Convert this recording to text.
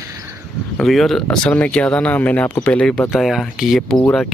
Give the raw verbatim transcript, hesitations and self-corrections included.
Viewer असल में क्या था ना, मैंने आपको पहले भी बताया कि ये पूरा।